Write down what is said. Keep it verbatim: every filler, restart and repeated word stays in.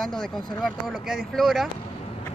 De conservar todo lo que hay de flora.